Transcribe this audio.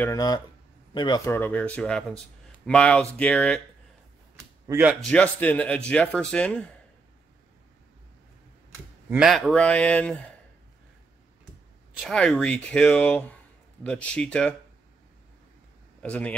Or not. Maybe I'll throw it over here, see what happens. Myles Garrett. We got Justin Jefferson. Matt Ryan. Tyreek Hill, the Cheetah, as in the